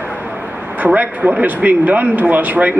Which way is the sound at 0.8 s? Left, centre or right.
Right.